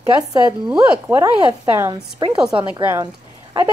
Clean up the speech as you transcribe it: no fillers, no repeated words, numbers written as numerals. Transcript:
Gus said, "Look what I have found, sprinkles on the ground. I bet